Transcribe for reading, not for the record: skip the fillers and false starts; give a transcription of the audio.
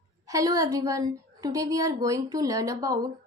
Hello everyone, today we are going to learn about